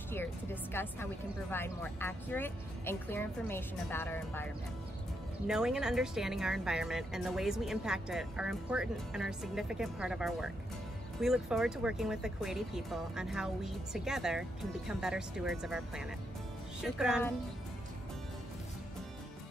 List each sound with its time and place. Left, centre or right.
0.8 s speech: centre
5.5 s speech: centre